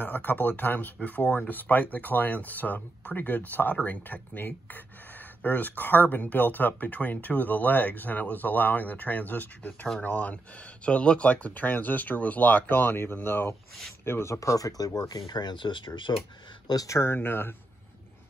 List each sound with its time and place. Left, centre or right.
0.0 s speech: left
16.8 s speech: left
17.1 s speech: left